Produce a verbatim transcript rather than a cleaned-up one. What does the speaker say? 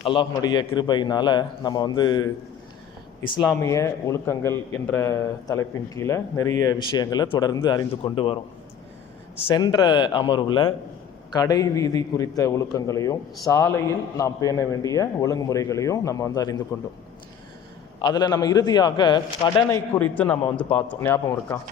அல்லாஹ்னுடைய கிருபையினால் நம்ம வந்து இஸ்லாமிய ஒழுக்கங்கள் என்ற தலைப்பின் கீழே நிறைய விஷயங்களை தொடர்ந்து அறிந்து கொண்டு வரோம். சென்ற அமர்வில் கடை வீதி குறித்த ஒழுக்கங்களையும் சாலையில் நாம் பேண வேண்டிய ஒழுங்குமுறைகளையும் நம்ம வந்து அறிந்து கொண்டோம். அதில் நம்ம இறுதியாக கடனை குறித்து நம்ம வந்து பார்த்தோம். ஞாபகம் இருக்கா?